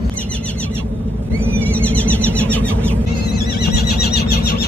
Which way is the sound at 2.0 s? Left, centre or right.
Centre.